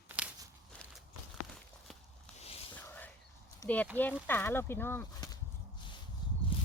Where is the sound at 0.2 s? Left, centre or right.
Centre.